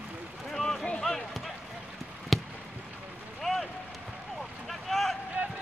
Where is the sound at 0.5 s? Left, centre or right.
Centre.